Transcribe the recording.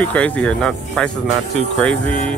Too crazy here. Not price is not too crazy.